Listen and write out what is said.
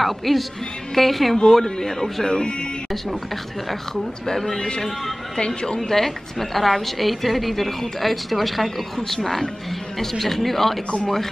Opeens ken je geen woorden meer of zo. Dat is hem ook echt heel erg goed. We hebben dus een tentje ontdekt met Arabisch eten die er goed uitziet en waarschijnlijk ook goed smaakt. En ze zegt nu al, ik kom morgen.